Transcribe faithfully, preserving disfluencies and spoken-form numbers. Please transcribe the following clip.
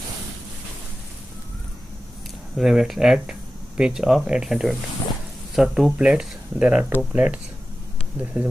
Rivets at pitch of eight centimeter. So two plates, there are two plates. This is